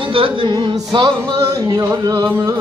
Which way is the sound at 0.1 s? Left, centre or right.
Right.